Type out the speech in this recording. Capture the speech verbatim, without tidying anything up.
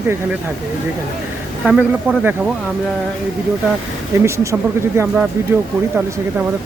এখানে থাকে, যেখানে। তা আমি এগুলো পরে দেখাবো। আমরা এই ভিডিওটা, এই মেশিন সম্পর্কে যদি আমরা ভিডিও করি, তাহলে সেক্ষেত্রে আমাদের।